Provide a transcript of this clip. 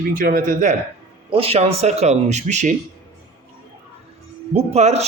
2000 kilometre değil. O şansa kalmış bir şey. Bu parça.